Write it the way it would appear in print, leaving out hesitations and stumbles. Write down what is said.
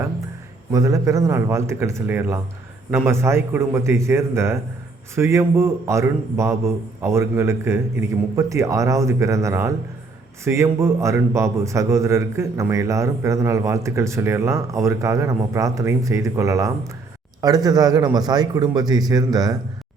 முதல்ல பிறந்தநாள் வாழ்த்துக்கள் சொல்லிடலாம். நம்ம சாய் குடும்பத்தை சேர்ந்த சுயம்பு அருண் பாபு அவர்களுக்கு இன்னைக்கு 36வது பிறந்த நாள். சுயம்பு அருண் பாபு சகோதரருக்கு நம்ம எல்லாரும் பிறந்தநாள் வாழ்த்துக்கள் சொல்லிடலாம். அவருக்காக நம்ம பிரார்த்தனையும் செய்து கொள்ளலாம். அடுத்ததாக நம்ம சாய் குடும்பத்தை சேர்ந்த